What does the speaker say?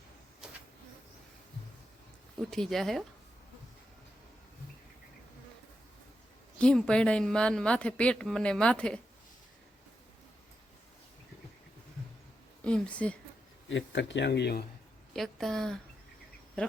ઉઠી જાહે હો. કેમ પૈણાઈને માન માથે પેટ મને માથે એમ છે. એક તો ક્યાં ગયો? એક તા.